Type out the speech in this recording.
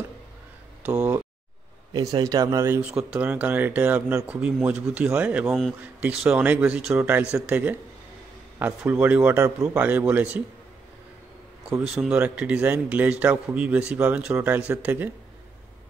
তো এই সাইজটা আপনারা ইউজ করতে পারেন, কারণ এটা আপনার খুবই মজবুতি হয় এবং টিকসই অনেক বেশি ছোটো টাইলসের থেকে। আর full body waterproof আগেই বলেছি। খুবই সুন্দর একটি ডিজাইন, গ্লেজটাও খুবই বেশি পাবেন ছোটো টাইলসের থেকে।